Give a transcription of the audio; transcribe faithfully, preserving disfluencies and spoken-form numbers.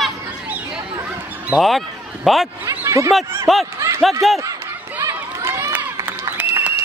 भाग भाग, रुक मत, भाग, लग कर।